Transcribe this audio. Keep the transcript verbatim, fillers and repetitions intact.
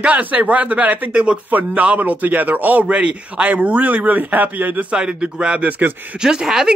Gotta say, right off the bat, I think they look phenomenal together already. I am really, really happy I decided to grab this, because just having